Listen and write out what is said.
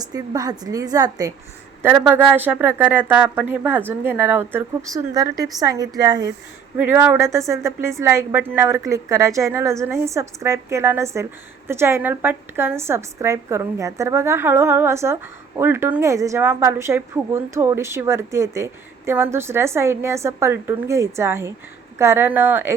व्यवस्थित भाजली जाते. तर बघा, अशा प्रकारे आता आपण हे भाजून घेणार आहोत. तर खूप सुंदर टिप्स सांगितले आहेत. व्हिडिओ आवडत असेल तर प्लीज लाईक बटनावर क्लिक करा. चॅनल अजूनही सबस्क्राईब केला नसेल तर चॅनल पटकन सबस्क्राईब करून घ्या. तर बघा, हळूहळू असं उलटून घ्यायचं. जेव्हा बालुशाही फुगून थोडीशी वरती येते तेव्हा दुसऱ्या साईडने असं पलटून घ्यायचं आहे, कारण.